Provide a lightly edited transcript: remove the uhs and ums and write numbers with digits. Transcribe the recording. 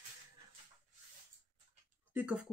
Тыковку.